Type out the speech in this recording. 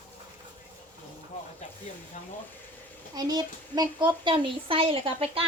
พ่อก็จับเทียมทางโน้น ไอ้นี่แมงกบเจ้าหนีไส้แล้วก็ไปก้า